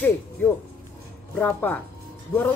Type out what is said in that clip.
Oke, yuk. Berapa?